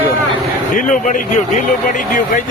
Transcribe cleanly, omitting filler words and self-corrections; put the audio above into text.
ઢીલું પડી ગયું, ઢીલું પડી ગયું, કઈ.